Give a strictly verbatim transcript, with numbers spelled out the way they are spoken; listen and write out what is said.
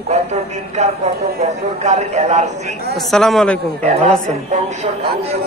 কত দিনকার কত বছরকার অ্যালার্জি। আসসালামু আলাইকুম, ভালো আছেন? বংশ ধ্বংস।